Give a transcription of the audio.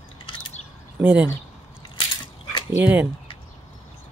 Miren. Miren.